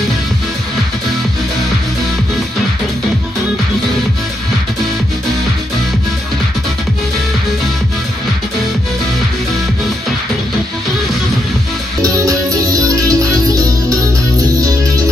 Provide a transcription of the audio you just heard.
(no speech)